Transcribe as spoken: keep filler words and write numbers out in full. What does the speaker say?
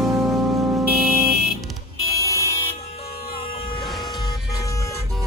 (no speech)